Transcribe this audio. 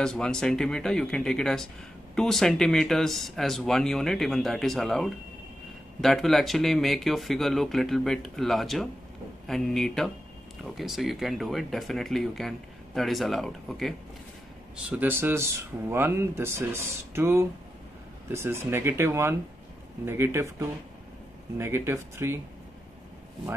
As 1 centimeter. You can take it as 2 centimeters as 1 unit, even that is allowed. That will actually make your figure look little bit larger and neater. Okay, so you can do it, definitely you can, that is allowed. Okay, so this is 1, this is 2, this is -1, -2, -3,